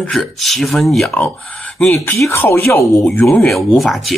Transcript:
治，七分养。你依靠药物永远无法解。